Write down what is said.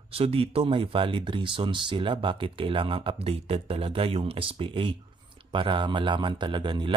So dito may valid reasons sila bakit kailangang updated talaga yung SPA para malaman talaga nila.